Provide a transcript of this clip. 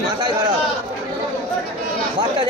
মাথায় খারাপ বাচ্চা।